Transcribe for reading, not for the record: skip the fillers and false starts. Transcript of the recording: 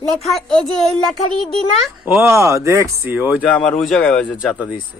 লেখা, এই যে এই লেখারই দি না। ও দেখছি, ওইটা আমার ওই জায়গায় ওই যে চাতা দিছে।